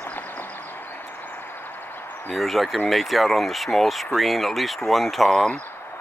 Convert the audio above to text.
Near as I can make out on the small screen, at least one tom.